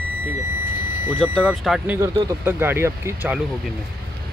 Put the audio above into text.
ठीक है। वो जब तक आप स्टार्ट नहीं करते हो तब तक गाड़ी आपकी चालू होगी नहीं।